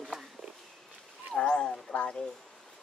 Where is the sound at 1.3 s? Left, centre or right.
Left.